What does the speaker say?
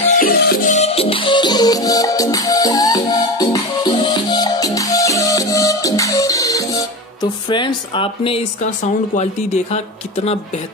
तो फ्रेंड्स, आपने इसका साउंड क्वालिटी देखा कितना बेहतर।